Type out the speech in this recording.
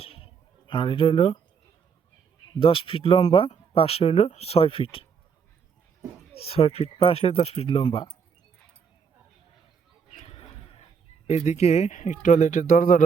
আর এটা হলো 10 ফিট লম্বা, পাশে হলো 6 ফিট, 6 ফিট পাশে 10 ফিট লম্বা। এদিকে টয়লেটের দরজাটা।